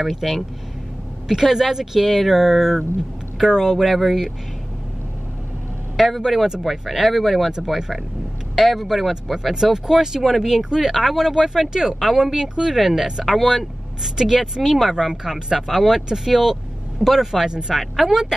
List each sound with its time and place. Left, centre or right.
0.0 s speech: centre
3.7 s speech: centre
5.9 s speech: centre
17.5 s speech: centre